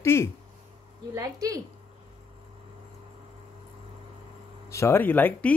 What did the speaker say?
Tea? You like tea? Sure, you like tea?